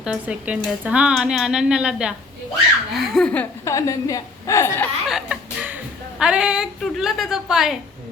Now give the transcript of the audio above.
आता सेकंड याचा. हा, आणि अनन्याला द्या. अनन्या, अरे एक तुटलं त्याचा पाय.